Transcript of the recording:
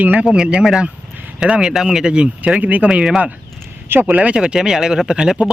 ยิงนะเพราะเงินยังไม่ดังแต่ถ้าเงินดังมึงจะยิงฉะนั้นคลิปนี้ก็ไม่มีอะไรมาก ชอบกดไลค์ไม่ชอบกดแชร์ไม่อยากอะไรกด subscribe แล้วพบ